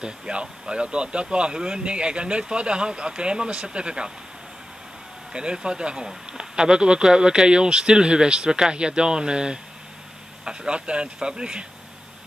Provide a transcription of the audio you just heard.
Ja, maar dat was gewoon ding. Ik heb nooit verder gegaan, ik heb alleen maar mijn certificaat. Ik heb nooit verder gegaan. En wat heb je ons stil geweest? Wat heb je gedaan? Afratten in de fabriek.